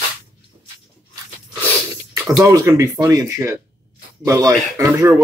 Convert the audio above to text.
I thought it was going to be funny and shit, but like, and I'm sure it